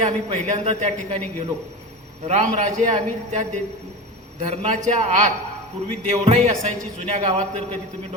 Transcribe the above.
आम्ही पहिल्यांदा त्या ठिकाणी गेलो. रामराजे, आम्ही त्या धरणाच्या आत पूर्वी देवराई असायची जुन्या गावात, तर कधी तुम्ही.